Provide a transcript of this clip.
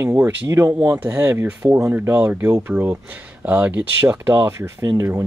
Works. You don't want to have your $400 GoPro get shucked off your fender when